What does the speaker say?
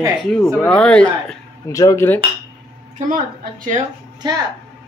Thank you. So All right. Joe, get it. Come on, Jill. Tap.